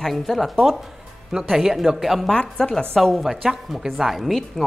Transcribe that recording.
Thanh rất là tốt. Nó thể hiện được cái âm bass rất là sâu và chắc, một cái giải mid ngọt.